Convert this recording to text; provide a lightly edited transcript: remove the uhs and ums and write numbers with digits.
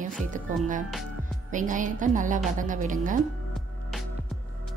சேர்த்துக்கோங்க. வெங்காயத்தை நல்லா வதங்க விடுங்க.